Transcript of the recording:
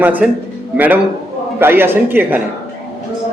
আছেন। ম্যাডাম প্রায়ই আসেন কি এখানে?